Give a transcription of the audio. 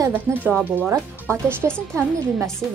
Dəvətinə cavab olaraq atəşkəsin təmin edilməsi.